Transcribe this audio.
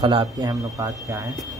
इनकलाब के अहम नुकात क्या हैं?